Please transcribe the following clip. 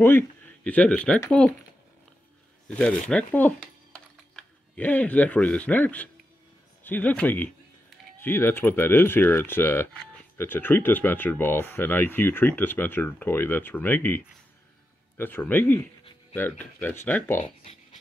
Toy? Is that a snack ball? Is that a snack ball? Yeah, is that for the snacks? See, look, Miggy. See, that's what that is here. It's a treat dispenser ball, an IQ treat dispenser toy. That's for Miggy. That's for Miggy. That snack ball.